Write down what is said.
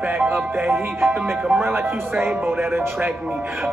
Back up that heat to make them run like Usain Bolt at a track meet.